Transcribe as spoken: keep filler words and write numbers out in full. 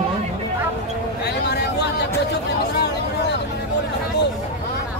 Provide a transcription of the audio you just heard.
Lima ribuan, teh pucuk, lima ribu, lima ribu, lima ribu.